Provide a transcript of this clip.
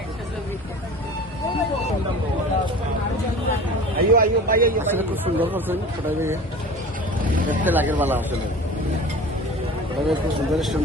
আইও, আইও, ভাই, আইও। আসলে খুব সুন্দর করছইন কটাই ভাই, দেখতে লাগে ভালা আসলে। কটাই ভাই খুব সুন্দর।